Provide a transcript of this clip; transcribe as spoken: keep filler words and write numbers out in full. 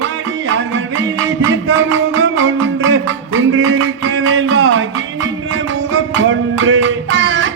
அடியார்கள் வினை தீர்த்த முகம் ஒன்று, குன்றிருக்க வேல் வாங்கி நின்ற முகம் ஒன்று.